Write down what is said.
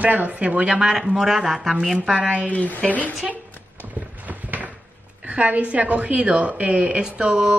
Comprado cebolla morada también para el ceviche. Javi se ha cogido esto.